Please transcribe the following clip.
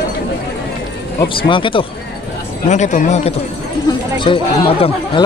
Oops, mangan kito. Mangan kito, mangan kito. Say, magang. Hello.